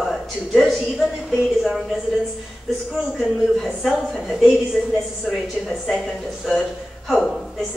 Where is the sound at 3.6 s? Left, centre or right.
Centre.